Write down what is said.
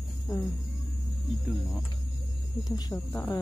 Ừ. Ít tôi nó. Ít tôi sợ tao.